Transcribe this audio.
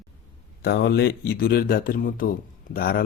তাহলে ইঁদুরের দাঁতের মতো ধারালো।